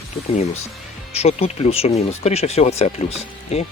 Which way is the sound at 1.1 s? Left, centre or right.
Left.